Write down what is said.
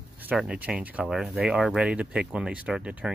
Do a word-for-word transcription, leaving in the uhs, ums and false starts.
Starting to change color. They are ready to pick when they start to turn.